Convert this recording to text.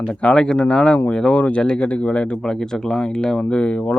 அந்த காளைக்கன்றுனால உங்க ஏதோ ஒரு ஜல்லிக்கட்டுக்கு விளையாட்டு பழக்கிட்டு இருக்கலாம். இல்லை வந்து.